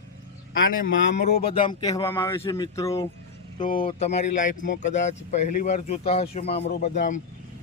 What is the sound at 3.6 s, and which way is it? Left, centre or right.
Speech, left.